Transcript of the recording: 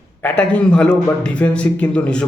Attacking ভালো, but defensive কিন্তু নিশু।